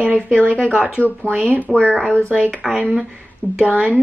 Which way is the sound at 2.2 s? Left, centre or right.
Right.